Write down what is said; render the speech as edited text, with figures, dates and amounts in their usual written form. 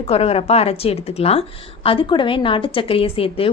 கொரகொரப்பாக அரைச்சி எடுத்துக்கலாம். அது கூடவே நாட்டு சர்க்கரையை சேர்த்து